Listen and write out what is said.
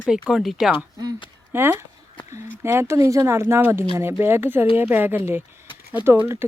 പൊയ്ക്കൊണ്ടിട്ടോ. നേരത്തെ നീച്ച നടന്നാൽ മതി. ഇങ്ങനെ ബാഗ് ചെറിയ ബാഗല്ലേ, അത് തോളിലിട്ട്.